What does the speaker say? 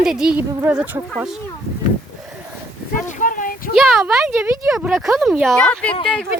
Dediği gibi burada çok var. Ses çıkarmayın çok. Ya bence video bırakalım ya. Ya.